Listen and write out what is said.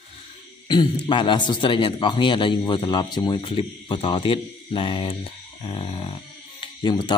បាទសួស្តីអ្នកទាំងអស់គ្នាឥឡូវយើងវិលត្រឡប់ជាមួយคลิปបន្តទៀតដែលយើងបន្ត។